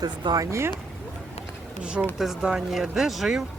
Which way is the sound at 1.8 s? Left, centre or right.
Centre.